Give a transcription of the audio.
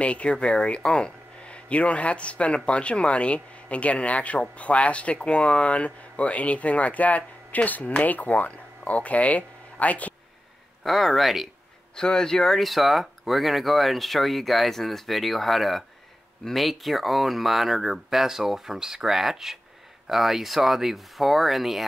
Make your very own. You don't have to spend a bunch of money and get an actual plastic one or anything like that. Just make one, okay? I can't. Alrighty. So as you already saw, we're going to go ahead and show you guys in this video how to make your own monitor bezel from scratch. You saw the before and the